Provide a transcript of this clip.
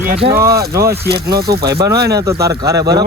શેઠનો જો શેઠનો તું ભાઈબંધ હોય ને તો તાર ઘરે બરાબર.